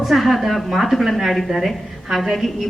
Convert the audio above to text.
ಪ್ರೋತ್ಸಾಹದ ಮಾತುಗಳನ್ನು ಆಡಿದ್ದಾರೆ. ಹಾಗಾಗಿ ಈ